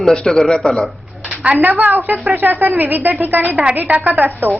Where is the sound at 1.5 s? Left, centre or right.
Right.